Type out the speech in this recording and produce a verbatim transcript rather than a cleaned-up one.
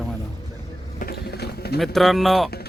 मैदान. मित्रांनो.